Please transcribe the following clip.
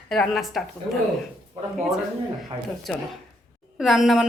রান্না স্টার্ট করতে হবে। তো চলো রান্না বান্না।